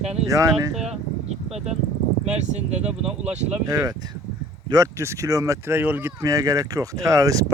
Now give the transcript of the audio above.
Yani Isparta'ya gitmeden Mersin'de de buna ulaşılabiliyor. Evet. 400 kilometre yol gitmeye gerek yok. Ta